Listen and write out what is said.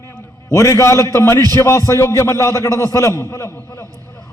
ഒരു കാലത്ത് മനുഷ്യവാസയോഗ്യമല്ലാതെ കിടന്ന സ്ഥലം.